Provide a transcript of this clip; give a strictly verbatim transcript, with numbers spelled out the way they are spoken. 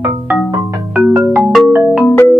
(no speech)